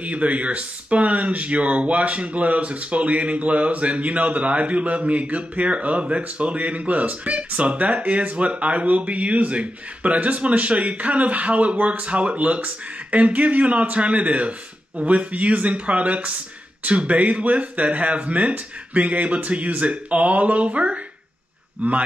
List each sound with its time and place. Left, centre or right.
0.0 s speech: right